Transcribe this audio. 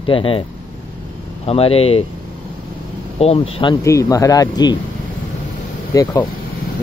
हैं हमारे ओम शांति महाराज जी। देखो।